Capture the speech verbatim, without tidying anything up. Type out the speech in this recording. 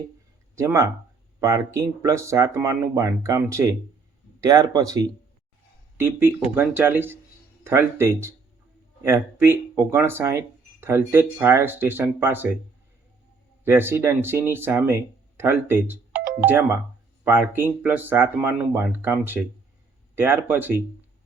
જેમાં parking plus સાત માળનું બાંધકામ છે. ત્યાર પછી ટીપી ઓગણચાલીસ થલતેજ, એફપી ઓગણસાઠ થલતેજ ફાયર સ્ટેશન પાસે, રેસિડેન્સીની સામે થલતેજ, જેમાં પાર્કિંગ પ્લસ સાત માળનું બાંધકામ છે. ત્યાર પછી.